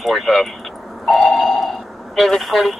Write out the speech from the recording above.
45. David 40.